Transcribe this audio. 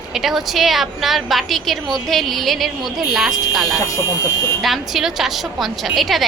এটা হচ্ছে আপনার বাটিকের মধ্যে, লিলেনের মধ্যে লাস্ট কালার। 450 করে। দাম ছিল 450। এটা।